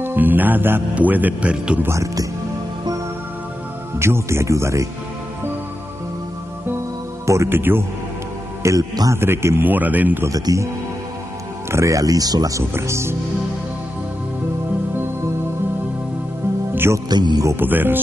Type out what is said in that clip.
Nada puede perturbarte. Yo te ayudaré. Porque yo, el Padre que mora dentro de ti, realizo las obras. Yo tengo poder.